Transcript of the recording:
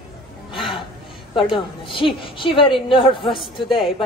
Pardon, she very nervous today, but.